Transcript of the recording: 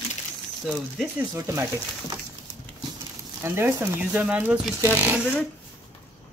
So this is Rotomatic, and there are some user manuals which they have given with it.